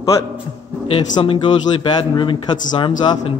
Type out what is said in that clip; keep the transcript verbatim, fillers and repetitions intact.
But if something goes really bad and Ruben cuts his arms off and